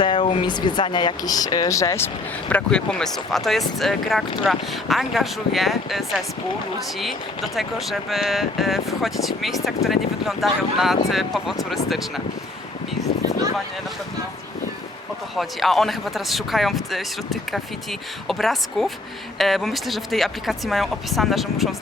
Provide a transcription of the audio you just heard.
I zwiedzania jakichś rzeźb brakuje pomysłów. A to jest gra, która angażuje zespół ludzi do tego, żeby wchodzić w miejsca, które nie wyglądają na typowo turystyczne. I zdecydowanie na pewno o to chodzi. A one chyba teraz szukają wśród tych graffiti obrazków, bo myślę, że w tej aplikacji mają opisane, że muszą